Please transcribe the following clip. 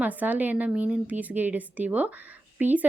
ಮಸಾಲೆಯನ್ನು ಮೀನಿನ ಪೀಸ್ಗೆ ಇಡಿಸ್ತೀವೋ ಪೀಸ್.